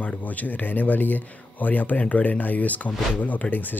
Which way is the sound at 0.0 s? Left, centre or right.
Left.